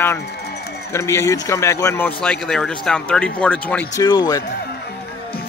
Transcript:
Going to be a huge comeback win, most likely. They were just down 34-22 with